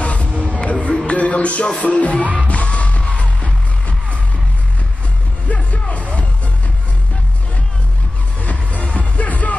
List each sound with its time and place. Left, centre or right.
0.0 s music: left
5.5 s music: left
8.4 s music: left